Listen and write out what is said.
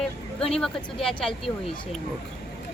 ઘણી વખત સુધી આ ચાલતી હોય છે. ઓકે.